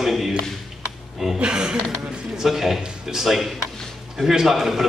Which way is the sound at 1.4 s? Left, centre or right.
Centre.